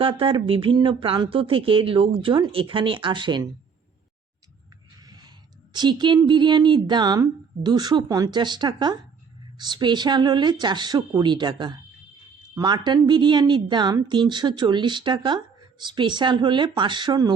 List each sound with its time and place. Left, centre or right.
0.0 s speech: right
4.9 s a sound: centre
5.7 s speech: centre